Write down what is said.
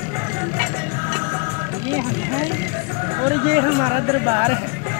ये हम हैं और ये हमारा दरबार है।